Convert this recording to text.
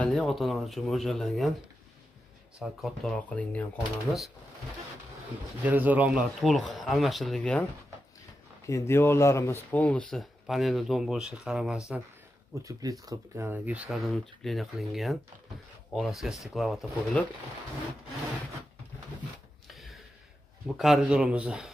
Ota-onalar uchun mo'ljallangan, sal kattaroq qilingan xonamiz. Deraza romlari to'liq almashtirilgan. Keyin devorlarimiz полностью панельный дом bo'lishiga qaramasdan утеплить qilib, ya'ni gipskarton утепление qilingan. Orasiga стекловата qo'yilib. Bu koridorimizni.